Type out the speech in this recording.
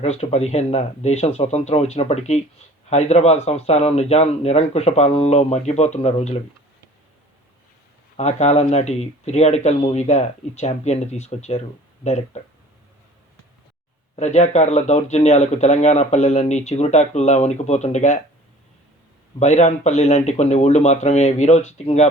August 15న దేశం స్వతంత్రం వచ్చినప్పటికీ హైదరాబాద్ సంస్థానం నిజాం నిరంకుశ పాలనలో మగ్గిపోతున్న రోజులవి. ఆ కాలం నాటి పీరియాడికల్ మూవీగా ఈ ఛాంపియన్ని తీసుకొచ్చారు డైరెక్టర్. రజాకారుల దౌర్జన్యాలకు తెలంగాణ పల్లెలన్నీ చిగురుటాకుల్లా వణికిపోతుండగా బైరాన్పల్లి లాంటి కొన్ని ఊళ్ళు మాత్రమే వీరోచితంగా.